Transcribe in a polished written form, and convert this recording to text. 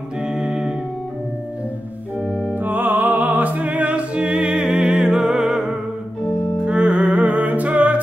Dass der Seele könnte.